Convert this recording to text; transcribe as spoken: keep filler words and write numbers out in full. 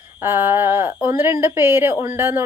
ആ, ഒന്ന് രണ്ട് പേര് ഉണ്ടെന്നുള്ള.